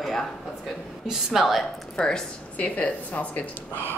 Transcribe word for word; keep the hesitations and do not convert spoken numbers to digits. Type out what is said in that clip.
Yeah, that's good. You smell it first. See if it smells good.